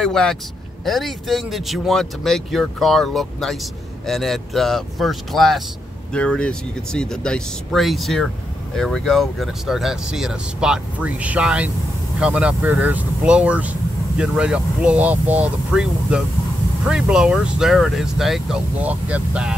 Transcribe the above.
Wax, anything that you want to make your car look nice and at first class. There it is. You can see the nice sprays here. There we go. We're going to start seeing a spot-free shine coming up here. There's the blowers getting ready to blow off all the pre-blowers. There it is. Take a look at that.